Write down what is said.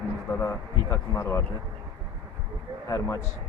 Da iyi takımlar vardı. Her maç.